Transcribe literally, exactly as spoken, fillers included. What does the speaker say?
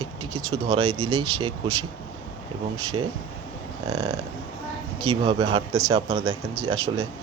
একটি কিছু ধরাই দিলেই সে খুশি এবং সে কিভাবে হাঁটতেছে আপনারা দেখেন যে আসলে।